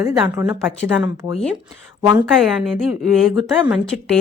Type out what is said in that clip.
దాంట్లో ఉన్న పచ్చిదనం పోయి వంకాయ అనేది వేగుతా మంచి.